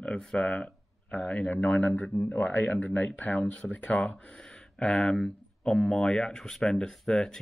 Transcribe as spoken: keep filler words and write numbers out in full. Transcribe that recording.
Of uh, uh, you know nine hundred or eight hundred and eight pounds for the car, um, on my actual spend of thirteen.